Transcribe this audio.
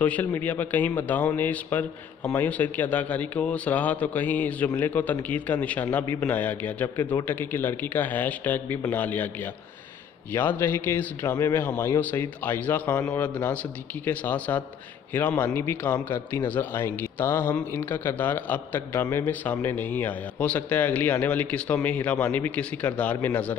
Social media पर कहीं मद्दाहों ने इस पर हुमायूं सईद की अदाकारी को सराहा तो कहीं इस जुमले को तनकीद का निशाना भी बनाया गया, जबकि 2 टके की लड़की का हैश टैग भी बना लिया गया। याद रहे कि इस ड्रामे में हुमायूं सईद, आयज़ा खान और अदनान सिद्दीकी के साथ साथ हिरा मानी भी काम करती नज़र आएंगी। ताहम इनका किरदार अब तक ड्रामे में सामने नहीं आया। हो सकता है अगली आने वाली किस्तों में हिरा मानी भी किसी किरदार में नज़र।